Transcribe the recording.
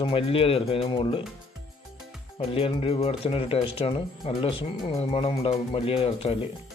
മല്ലിയില ചേർക്കുക. അതിന് മുകളിൽ മല്ലിയിലിന്റെ ഒരു വേറെ തന്നെ ഒരു ടേസ്റ്റാണ്. നല്ല മണം ഉണ്ടാകും മല്ലിയില ചേർത്താൽ.